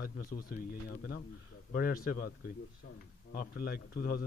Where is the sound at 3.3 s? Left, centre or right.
Left.